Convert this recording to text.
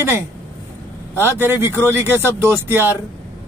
नहीं? हाँ, तेरे विक्रोली के सब दोस्त यार।